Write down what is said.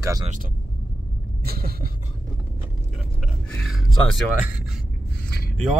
Kaže nešto. Šalim se, Jovana.